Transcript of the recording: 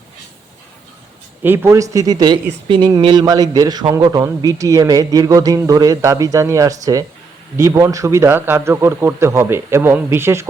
এই পরিস্থিতিতে স্পিনিং মিল মালিকদের সংগঠন বিটিএমএ দীর্ঘদিন ধরে দাবি জানিয়ে আসছে, ডিবন্ড সুবিধা কার্যকর করতে হবে এবং বিশেষ।